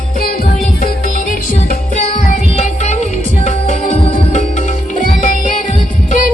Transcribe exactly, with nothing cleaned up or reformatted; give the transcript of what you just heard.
ಗೊಳಿಸುತ್ತಿರೆ ಕ್ಷುದ್ರಾರಿಯ ಸಂಚು. ಪ್ರಳಯ ರುದ್ರ.